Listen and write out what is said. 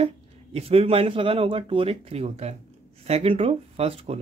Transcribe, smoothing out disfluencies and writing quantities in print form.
इसमें भी माइनस लगाना होगा, 2 और 1 3 होता है। Second row first column.